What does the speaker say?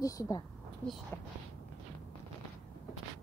Иди сюда, иди сюда.